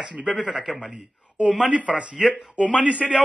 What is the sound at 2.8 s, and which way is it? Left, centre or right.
Speech, right.